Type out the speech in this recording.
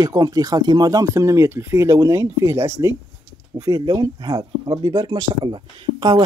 Complet خالتي مدام 800 الف، فيه لونين، فيه العسلي وفيه اللون هذا، ربي يبارك ما شاء الله. قهوة.